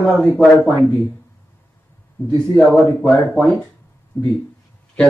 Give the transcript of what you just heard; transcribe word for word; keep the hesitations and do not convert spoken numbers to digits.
हमारा required point B, this is our required point B.